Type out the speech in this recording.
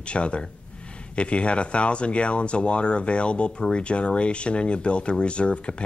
Each other. If you had 1,000 gallons of water available per regeneration and you built a reserve capacity.